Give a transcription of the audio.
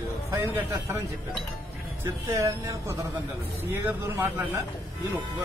Fine కట్టేస్తారని చెప్పారు. చెప్తే నేను కుదరదంటాను. సీఏ గారితో మాట్లాడినా నేను ఒప్పుకో.